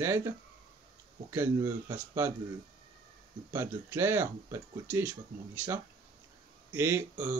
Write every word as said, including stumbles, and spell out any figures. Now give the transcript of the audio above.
Pour qu'elle ne fasse pas de, de pas de clair ou pas de côté, je ne sais pas comment on dit ça. Et euh,